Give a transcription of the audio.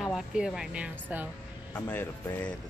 How I feel right now, so. I made a bad